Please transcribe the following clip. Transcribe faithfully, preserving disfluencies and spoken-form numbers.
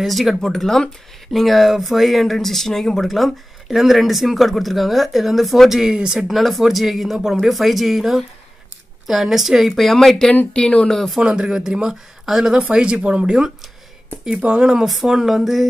SD card போட்டுக்கலாம். நீங்கள் five hundred sixteen வரைக்கும் போட்டுக்கலாம். இதில் வந்து ரெண்டு சிம் கார்டு கொடுத்துருக்காங்க. இதில் வந்து ஃபோர் ஜி செட்னால ஃபோர் ஜி தான் போட முடியும். ஃபைவ் ஜினா நெக்ஸ்ட்டு இப்போ எம்ஐ டென் டின்னு ஒன்று ஃபோன் வந்திருக்கு தெரியுமா, அதில் தான் ஃபைவ் ஜி போட முடியும். இப்போ வாங்க நம்ம ஃபோனில் வந்து.